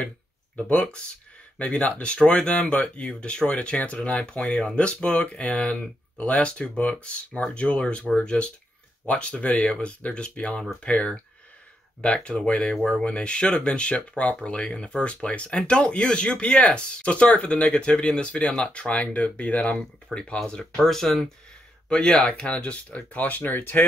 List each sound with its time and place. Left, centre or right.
0.7 s speech: centre
9.0 s speech: centre
20.1 s speech: centre
20.4 s speech: centre; by 23.8 s left